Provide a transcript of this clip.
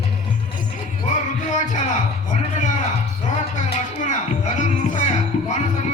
ఓ రుద్రవాచాల వనుడులారా, బృహత్త లక్ష్మణ ధనుర్ముసాయ బాణ.